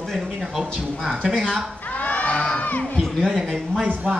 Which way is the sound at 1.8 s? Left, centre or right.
Left.